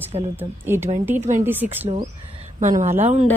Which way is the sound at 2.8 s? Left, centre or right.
Right.